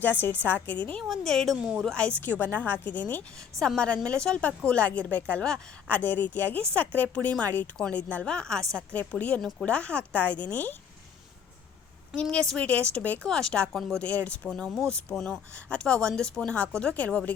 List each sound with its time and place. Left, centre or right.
0.0 s speech: left
1.0 s a woman's voice: centre
2.2 s speech: left
3.6 s a woman's voice: centre
8.9 s speech: left
12.1 s a woman's voice: centre
13.2 s a woman's voice: centre
14.5 s a woman's voice: centre